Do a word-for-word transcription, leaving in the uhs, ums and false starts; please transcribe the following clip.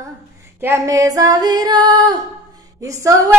Que a mesa virou e sou